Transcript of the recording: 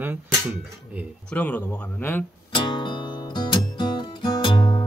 좋습니다. 예. 후렴으로 넘어가면은.